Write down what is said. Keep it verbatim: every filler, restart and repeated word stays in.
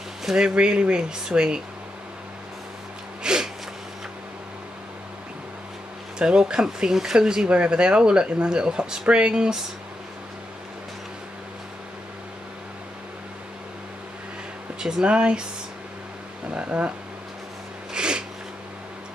So they're really, really sweet. So they're all comfy and cozy wherever they are, all in their little hot springs, which is nice. I like that.